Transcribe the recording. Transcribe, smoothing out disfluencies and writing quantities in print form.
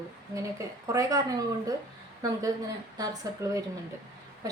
ഇങ്ങനെയൊക്കെ കുറേ കാരണങ്ങൾ കൊണ്ട് നമുക്ക് ഇങ്ങനെ ഡാർക്ക് സർക്കിൾ വരുന്നുണ്ട്.